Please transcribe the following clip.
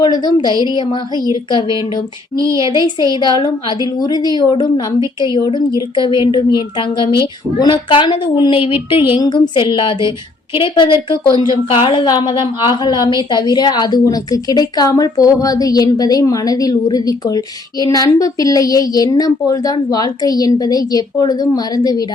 எப்பொழுதும் தைரியமாக இருக்க வேண்டும். நீ எதை செய்தாலும் அதில் உறுதியோடும் நம்பிக்கையோடும் இருக்க வேண்டும். என் தங்கமே, உனக்கானது உன்னை விட்டு எங்கும் செல்லாது. கிடைப்பதற்கு கொஞ்சம் காலதாமதம் ஆகலாமே தவிர அது உனக்கு கிடைக்காமல் போகாது என்பதை மனதில் உறுதிக்கொள். என் அன்பு பிள்ளையே, எண்ணம் போல்தான் வாழ்க்கை என்பதை எப்பொழுதும் மறந்துவிடாதே.